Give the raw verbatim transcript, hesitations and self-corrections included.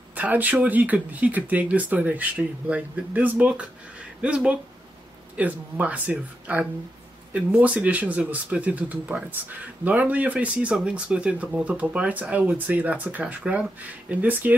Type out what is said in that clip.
Tad showed he could he could take this to an extreme. Like th- this book, this book is massive, and in most editions it was split into two parts. Normally, if I see something split into multiple parts, I would say that's a cash grab. In this case,